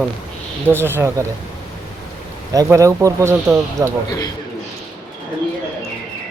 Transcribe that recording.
ধৈর্য সহকারে একবারে উপর পর্যন্ত যাব।